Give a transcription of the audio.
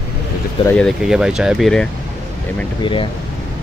तो जिस तरह ये देखेंगे भाई चाय पी रहे हैं, पेमेंट पी रहे हैं।